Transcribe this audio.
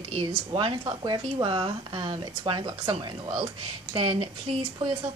It is 1 o'clock wherever you are, it's 1 o'clock somewhere in the world, then please pour yourself